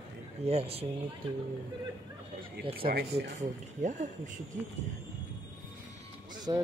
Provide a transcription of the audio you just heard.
Yes, we need to get some good food. Yeah, we should eat. So